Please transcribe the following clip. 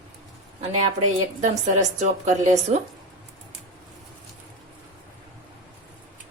અને આપણે એકદમ સરસ ચોપ કરી લેશું.